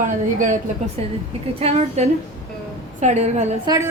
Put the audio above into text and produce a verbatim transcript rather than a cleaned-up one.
ही गळ्यातलं कसं आहे, हे छान वाटतं ना साडीवर घाला, साडीवर.